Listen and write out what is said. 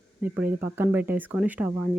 ఇప్పుడు ఇది పక్కన పెట్టేసుకొని స్టవ్ ఆన్.